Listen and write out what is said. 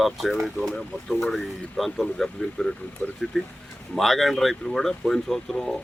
Crops ఏవైతే ఉన్నాయో మొత్తం కూడా ఈ ప్రాంతంలో దెబ్బతినిపోయినటువంటి పరిస్థితి. మాగాణి రైతులు కూడా పోయిన సంవత్సరం